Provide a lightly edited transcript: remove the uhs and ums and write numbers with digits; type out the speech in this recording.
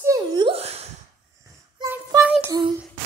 Do when I find him.